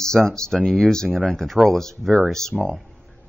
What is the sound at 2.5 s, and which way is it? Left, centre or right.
Speech, centre.